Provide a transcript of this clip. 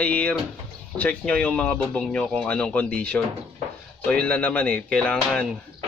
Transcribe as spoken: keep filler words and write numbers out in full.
Year, check nyo yung mga bubong nyo kung anong condition. So yun lang naman eh, kailangan.